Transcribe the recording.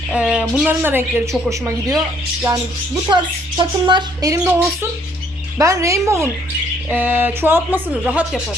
Bunların da renkleri çok hoşuma gidiyor. Yani bu tarz takımlar elimde olsun. Ben Rainbow'un çoğaltmasını rahat yaparım.